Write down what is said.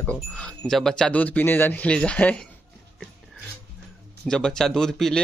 जब बच्चा दूध पीने जाने के लिए जाए, जब बच्चा दूध पी ले।